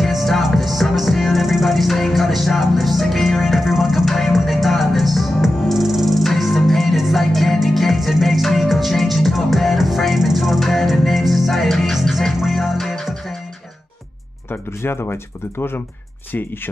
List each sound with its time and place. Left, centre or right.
0.0 s music: centre
14.5 s speech: left